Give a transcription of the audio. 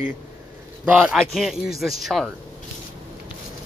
But I can't use this chart.